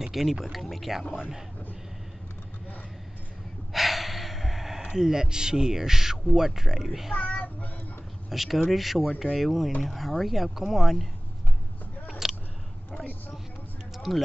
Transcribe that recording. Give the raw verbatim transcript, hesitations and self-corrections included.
Think anybody can make that one. Let's see here, short drive. Let's go to the short drive and hurry up, come on. All right.